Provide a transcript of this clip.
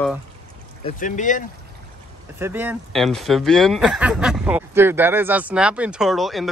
Amphibian? Amphibian? Amphibian? Dude, that is a snapping turtle in the